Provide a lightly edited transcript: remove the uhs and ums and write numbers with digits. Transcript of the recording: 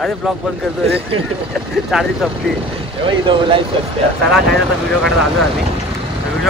अरे, ब्लॉग बंद करतो रे, चार्जिंग संपली. चला काय, आता व्हिडिओ काढायला आलो आम्ही. व्हिडिओ.